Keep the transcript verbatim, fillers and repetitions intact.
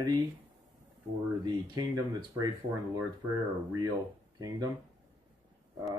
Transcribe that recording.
For the kingdom that's prayed for in the Lord's Prayer, a real kingdom. Uh,